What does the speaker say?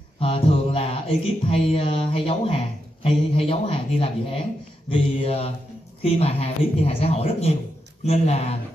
Thường là ekip hay giấu Hà, hay giấu Hà khi làm dự án, vì khi mà Hà biết thì Hà sẽ hỏi rất nhiều, nên là.